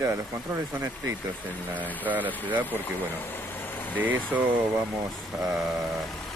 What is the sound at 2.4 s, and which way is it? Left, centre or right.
Speech, right.